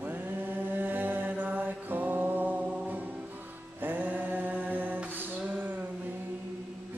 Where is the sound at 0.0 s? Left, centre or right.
Right.